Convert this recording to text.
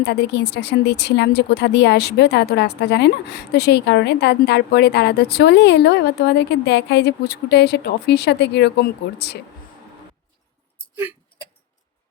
তাদেরকে ইনস্ট্রাকশন দিচ্ছিলাম যে কোথা দিয়ে আসবে, তারা তো রাস্তা জানে না, তো সেই কারণে। তারপরে তারা তো চলে এলো। এবার তোমাদেরকে দেখাই যে পুচকুটা এসে টফির সাথে কীরকম করছে।